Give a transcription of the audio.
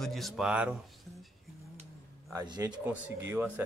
Disparo, a gente conseguiu acertar.